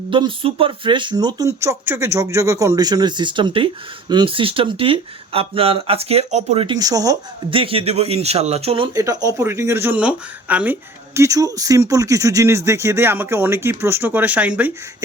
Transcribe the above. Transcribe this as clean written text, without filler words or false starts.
একদম super fresh, নতুন চকচকে ঝকঝকে কন্ডিশনের সিস্টেমটি আপনার আজকে অপারেটিং সহ দেখিয়ে দেবো ইনশাল্লাহ। চলুন, এটা অপারেটিংয়ের জন্য আমি কিছু সিম্পল কিছু জিনিস দেখিয়ে দিই। আমাকে অনেকেই প্রশ্ন করে, শাহিন ভাই।